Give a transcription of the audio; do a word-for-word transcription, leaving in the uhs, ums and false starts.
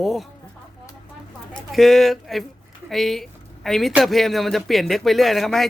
คือไอไอไอมิสเตอร์เพมเนี่ยมันจะเปลี่ยน deck ไปเรื่อยนะครับไม่ให้